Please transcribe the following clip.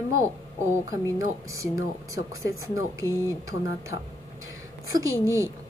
も大神の死の直接の原因となった。次に。